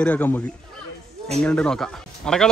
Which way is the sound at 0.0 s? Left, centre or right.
Centre.